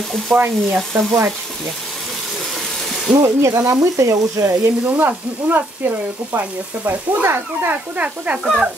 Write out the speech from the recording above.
Купание собачки. Ну, нет, она мытая уже. Я имею в виду, у нас первое купание собаки. Куда, куда, куда, куда собралась?